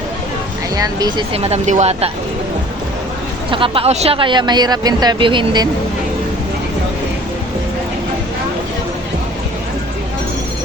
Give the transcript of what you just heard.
Ayan, busy si Madam Diwata. Tsaka paos siya kaya mahirap interviewin din.